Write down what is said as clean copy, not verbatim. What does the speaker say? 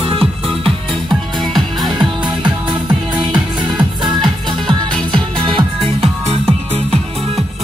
I know you're feeling it too, so let's go party tonight.